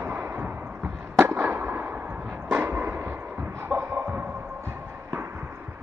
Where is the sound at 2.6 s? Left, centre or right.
Right.